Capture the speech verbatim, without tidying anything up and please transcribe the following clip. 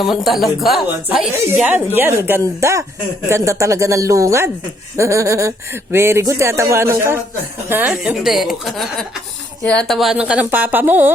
Naman talaga. Ganda, one side. Ay, Ay, yan, yan, ganda. Ganda talaga ng lungad. Very good, tinatawanan ka. Ha? Hindi. Tinatawanan ka ng papa mo, oh.